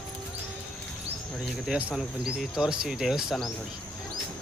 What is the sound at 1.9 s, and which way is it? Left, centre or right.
Speech, centre.